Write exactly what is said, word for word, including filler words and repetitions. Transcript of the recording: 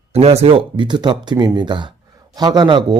안녕하세요. 미트탑 팀입니다. 화가 나고.